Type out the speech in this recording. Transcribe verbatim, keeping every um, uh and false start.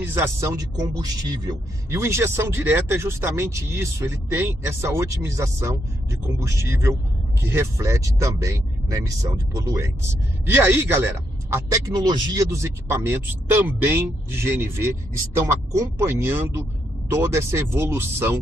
Otimização de combustível. E o injeção direta é justamente isso, ele tem essa otimização de combustível que reflete também na emissão de poluentes. E aí, galera, a tecnologia dos equipamentos também de G N V estão acompanhando toda essa evolução.